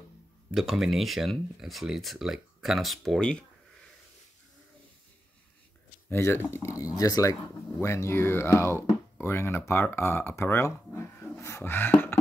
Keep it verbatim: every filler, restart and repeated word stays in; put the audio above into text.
The combination, actually, it's like kind of sporty. And just, just like when you are wearing an appar-, uh, apparel.